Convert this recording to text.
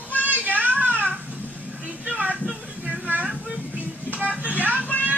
Güey, ya. Pinche vato, güey, ya nada, güey. Pinche vato, ya, güey.